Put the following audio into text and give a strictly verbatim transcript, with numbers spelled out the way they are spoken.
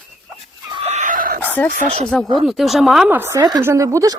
Все, все, що завгодно. Ти вже мама, все, ти вже не будеш.